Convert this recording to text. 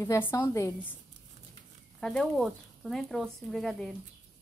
Diversão deles. Cadê o outro? Tu nem trouxe o brigadeiro.